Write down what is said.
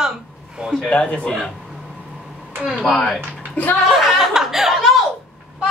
貨車。第一隻字。唔係。 No。